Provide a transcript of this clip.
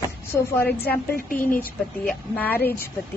So for example teenage பற்றி, marriage பற்றி.